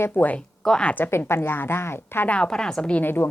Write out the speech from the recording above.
ป่วยก็อาจจะเป็นปัญญาได้ ถ้าดาวพฤหัสบดีในดวง